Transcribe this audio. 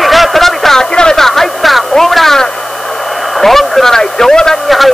が伸びた、諦めた、入った、ホームラン。文句のない上段に入